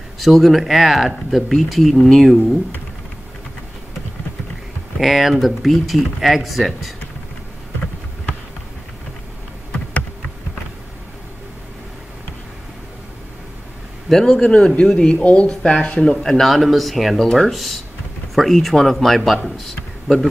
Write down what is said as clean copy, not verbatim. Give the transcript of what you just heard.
So we're going to add the BT new and the BT exit. Then we're going to do the old fashioned of anonymous handlers for each one of my buttons. But